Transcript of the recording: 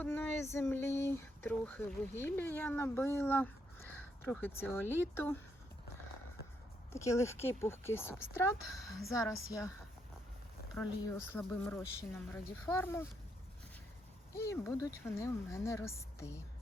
Одної землі, трохи вугілля я набила, трохи цеоліту. Такий легкий пухкий субстрат. Зараз я пролію слабим розчином радіфарму, і будуть вони у мене рости.